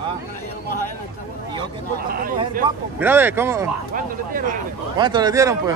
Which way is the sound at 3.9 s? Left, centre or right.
Right.